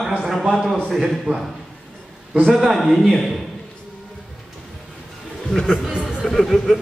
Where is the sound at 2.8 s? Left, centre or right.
Centre.